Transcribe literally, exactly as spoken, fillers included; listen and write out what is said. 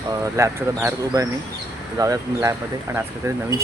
लॅबच्या तर बाहेर उभा आहे मी, तर जाऊया तुम्ही लॅबमध्ये आणि आज काहीतरी नवीन.